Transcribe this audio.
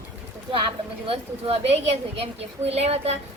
તો જો આપણે બધી વસ્તુ જોવા બેસી ગયા છે, કેમ કે ફૂલ લેવા હતા.